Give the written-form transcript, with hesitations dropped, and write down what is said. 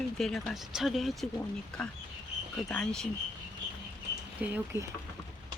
내려가서 처리해주고 오니까 그래도 안심. 이제 여기.